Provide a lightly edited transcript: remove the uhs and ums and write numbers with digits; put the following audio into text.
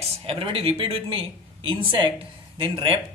Everybody repeat with me. Insect, then